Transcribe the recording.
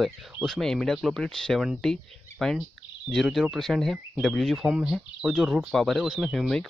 है उसमें इमिडाक्लोप्रिड 70.00% है, WG form में है, और जो रूट पावर है उसमें ह्यूमिक